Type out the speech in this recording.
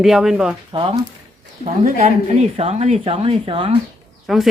เดียวแม่นบ่ สอง สองคือกัน อันนี้สอง อันนี้สอง อันนี้สอง สองเส